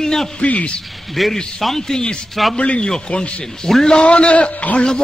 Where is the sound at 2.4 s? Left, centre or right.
Centre.